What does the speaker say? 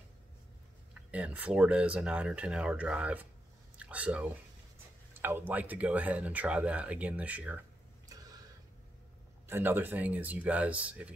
And Florida is a 9 or 10 hour drive. So I would like to go ahead and try that again this year. Another thing is, you guys, if